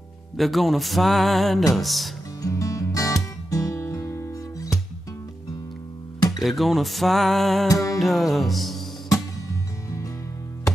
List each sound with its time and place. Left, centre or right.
0.4 s music: centre
2.4 s music: left
6.4 s music: centre
7.7 s music: left
8.0 s music: centre